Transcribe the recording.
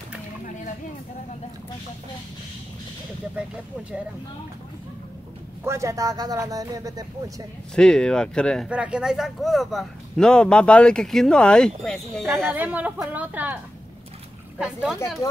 Mire, Mariela, bien enterrar donde concha fea. ¿Usted qué punche era? No, concha. Concha estaba sacando la Noemí en vez de punche. Sí, va a creer. Pero aquí no hay zancudo, pa. No, más vale que aquí no hay. Pues sí, Trasladémoslo por la otra cantón. Pues sí, es que aquí.